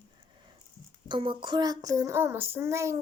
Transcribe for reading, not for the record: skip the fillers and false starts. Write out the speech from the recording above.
Ama kuraklığın olmasını da.